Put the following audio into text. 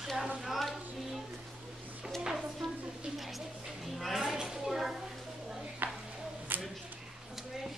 Shall not be denied or Abridged. Abridged.